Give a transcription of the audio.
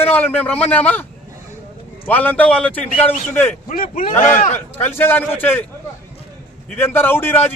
వాళ్ళని మేము రమ్మన్నామా? వాళ్ళంతా వాళ్ళు వచ్చి ఇంటికాడ కూర్చుండే కలిసేదానికి వచ్చేది. ఇదెంత రౌడీ రాజు.